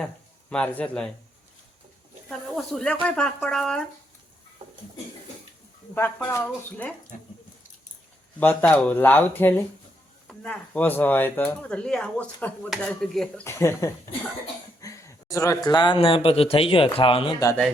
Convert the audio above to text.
મારે કેટલા? તમે ઓછું લે, કોઈ ભાગ પડાવવા, ભાગ પડાવવા ઓછું લે. બતાવું, લાવ થેલી. ના. ઓછો હોય તો. અમે તો લે, ઓછો બધા ઘેર. રોટલા ને બધું થઈ ગયું ખાવાનું દાદા.